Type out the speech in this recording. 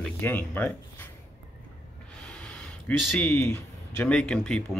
The game, right? You see Jamaican people.